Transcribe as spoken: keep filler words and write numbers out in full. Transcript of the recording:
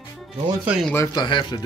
The only thing left I have to do